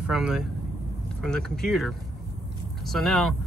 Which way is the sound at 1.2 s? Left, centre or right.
Centre.